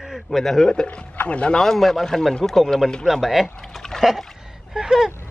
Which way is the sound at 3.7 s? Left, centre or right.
Centre.